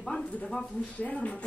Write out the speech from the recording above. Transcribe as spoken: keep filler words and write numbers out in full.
Банк видавав лише нормативні.